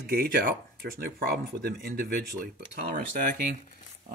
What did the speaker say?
Gauge out. There's no problems with them individually, but tolerance stacking,